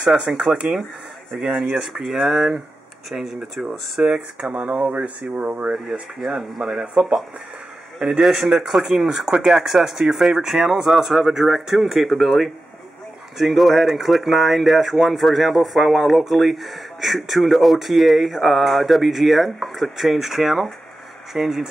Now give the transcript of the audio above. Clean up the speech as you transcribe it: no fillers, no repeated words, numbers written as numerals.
Access and clicking. Again, ESPN, changing to 206. Come on over, you see we're over at ESPN, Monday Night Football. In addition to clicking quick access to your favorite channels, I also have a direct tune capability. So you can go ahead and click 9-1, for example, if I want to locally tune to OTA WGN, click change channel, changing.